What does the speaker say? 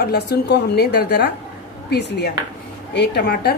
और लहसुन को हमने दरदरा पीस लिया है। एक टमाटर।